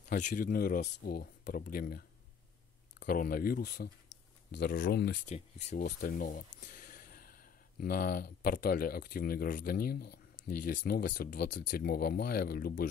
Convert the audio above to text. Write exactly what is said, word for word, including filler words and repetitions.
Очередной раз о проблеме коронавируса, зараженности и всего остального. На портале «Активный гражданин» есть новость от двадцать седьмого мая. Любой